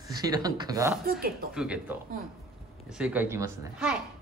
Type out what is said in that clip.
スリランカがプーケット。プーケット。うん。正解いきますね。はい。